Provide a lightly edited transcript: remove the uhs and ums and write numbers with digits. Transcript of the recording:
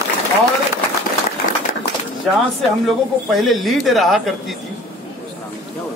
और जहां से हम लोगों को पहले लीड रहा करती थी।